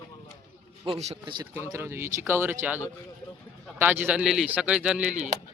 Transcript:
बघू शकता शेतकरी मित्रांनो, ही चिकावरच आहे अजून, ताजी जाणलेली, सकाळी जाणलेली.